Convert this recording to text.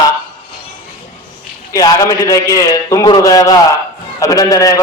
ಆಗಮಿಸಿದ್ದಕ್ಕೆ ತುಂಬು ಹೃದಯದ ಅಭಿನಂದನೆಗಳು.